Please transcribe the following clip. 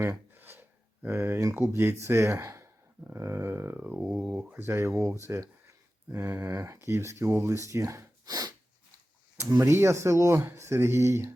Інкуб яйце у хазяїв Вовце Київській області. Мрія село Сергій.